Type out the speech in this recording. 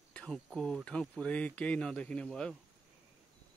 ठाउँको ठाउँ पुरै केही नदेखिने भयो।